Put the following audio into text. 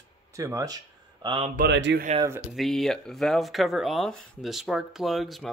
Too much. But I do have the valve cover off, the spark plugs, my